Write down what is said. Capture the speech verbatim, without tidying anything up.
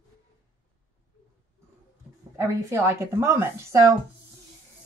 Whatever you feel like at the moment. So.